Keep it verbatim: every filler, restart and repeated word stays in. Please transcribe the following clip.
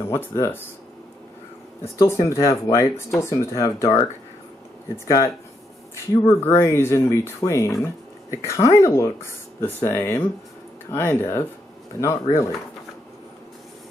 And what's this? It still seems to have white, it still seems to have dark. It's got fewer grays in between. It kind of looks the same, kind of, but not really.